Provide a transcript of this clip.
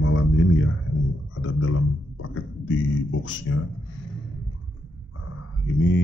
Ramalannya ini ya, yang ada dalam paket di boxnya. Nah, ini.